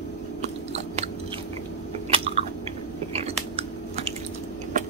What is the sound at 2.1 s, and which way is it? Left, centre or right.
Chewing, centre.